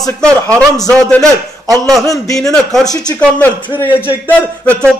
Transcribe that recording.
Fasıklar, haramzadeler, Allah'ın dinine karşı çıkanlar türeyecekler ve